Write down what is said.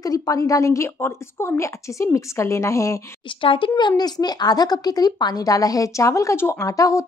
करीब पानी डालेंगे और इसको हमने अच्छे से मिक्स कर लेना है। स्टार्टिंग में हमने इसमें आधा कप के करीब पानी डाला है। चावल का जो आटा होता